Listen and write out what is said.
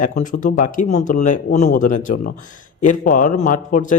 এখন শুধু বাকি মন্ত্রণালয় অনুমোদনের জন্য। এরপর মাঠ পর্যায়ে।